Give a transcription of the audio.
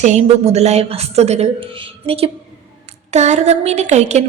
ചേമ്പ് മുതലായ വസ്തുതകൾ എനിക്ക് താരതമ്യേന കഴിക്കാൻ.